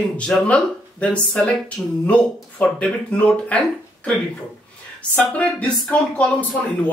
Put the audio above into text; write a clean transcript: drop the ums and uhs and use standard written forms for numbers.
In journal, then select no for debit note and credit note. Separate discount columns on invoice.